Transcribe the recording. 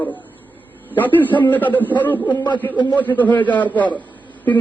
জাতির সামনে তাদের স্বরূপ উন্মোচিত হয়ে যাওয়ার পর তিনি।